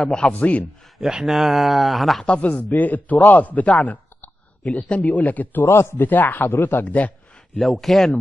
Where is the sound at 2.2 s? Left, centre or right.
Left.